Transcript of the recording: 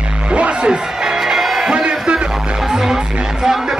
Watch this. Well, if the dub sound sweet and the